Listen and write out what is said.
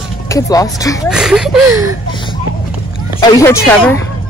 Kid's lost. Oh, you hear Trevor?